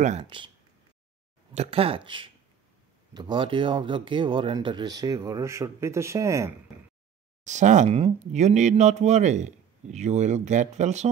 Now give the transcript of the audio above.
The catch. The body of the giver and the receiver should be the same. Son, you need not worry. You will get well soon.